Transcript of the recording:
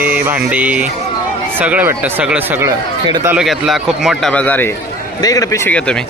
भांडी सगळं भेटतं, सगळं सगळं. खेड तालुक्यातला खूप मोठा बाजार आहे. दे इकडे पिशवी घेतो मी.